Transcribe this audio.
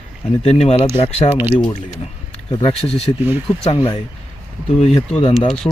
आणि त्यांनी मला द्राक्षामध्ये ओढलं गेलं का द्राक्षाच्या शेतीमध्ये खूप चांगला आहे, तो धंदा सोडून.